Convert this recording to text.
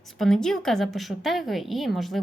З понеділка запишу теги і, можливо,